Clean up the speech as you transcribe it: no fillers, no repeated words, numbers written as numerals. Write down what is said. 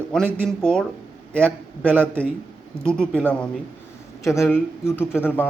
অনেক দিন পর এক বেলাতেই দুটো পেলাম আমি channel, YouTube channel.